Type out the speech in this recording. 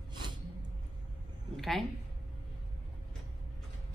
Okay?